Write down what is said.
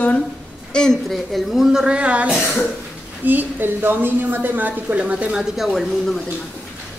Entre el mundo real y el dominio matemático, la matemática o el mundo matemático.